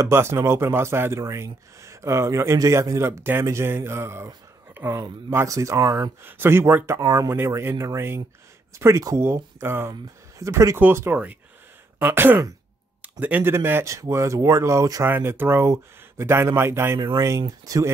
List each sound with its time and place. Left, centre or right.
0.1 s speech: right
6.2 s speech: right
7.0 s speech: right
7.3 s speech: right
10.8 s speech: right
13.8 s speech: right
15.0 s speech: right
17.4 s speech: right